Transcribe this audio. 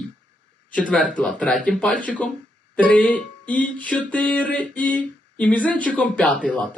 Четвертий лад третім пальчиком. 3 і 4 і. І мізинчиком п'ятий лад.